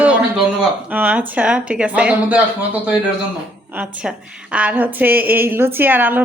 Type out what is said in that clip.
অনেক ধন্যবাদ। ও আচ্ছা, ঠিক আছে। মাঝে মধ্যে আসবো অন্তত এটার জন্য। আচ্ছা, আর হচ্ছে এই লুচি আর আলুর।